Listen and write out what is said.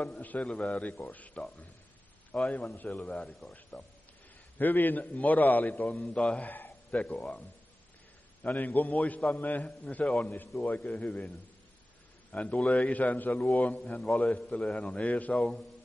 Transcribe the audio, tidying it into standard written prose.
Selvää rikosta. Aivan selvää rikosta. Hyvin moraalitonta tekoa. Ja niin kuin muistamme, niin se onnistuu oikein hyvin. Hän tulee isänsä luo, hän valehtelee, hän on Esau.